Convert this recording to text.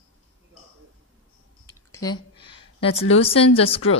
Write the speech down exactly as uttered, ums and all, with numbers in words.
Okay, let's loosen the screw.